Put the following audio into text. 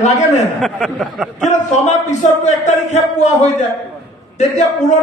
লাগে নে নাই? কিন্তু 6 মাহ পিছততো 1 তাৰিখে পোৱা হৈ যায়, তেতিয়া পুৰণা।